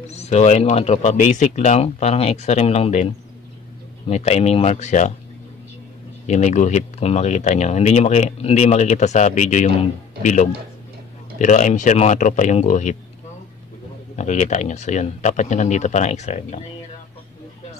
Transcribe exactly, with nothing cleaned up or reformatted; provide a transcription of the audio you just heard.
So ayun mga tropa, basic lang, parang X R M lang din. May timing mark siya. Yung may guhit kung makikita nyo. Hindi nyo maki-, hindi makikita sa video yung bilog. Pero I'm sure mga tropa yung guhit makikita nyo. So yun, tapat nyo lang dito, parang X R M lang.